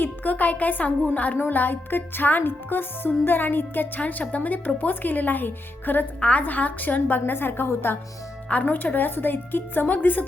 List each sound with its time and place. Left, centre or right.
0.0 s a woman's voice: left
1.5 s music: left
3.2 s a woman's voice: left
6.1 s a woman's voice: left
8.6 s music: left
9.9 s a woman's voice: left